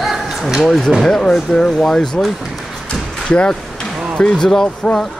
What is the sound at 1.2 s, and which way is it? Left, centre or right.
Speech, centre.